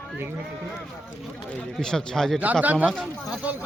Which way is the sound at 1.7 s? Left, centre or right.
Centre.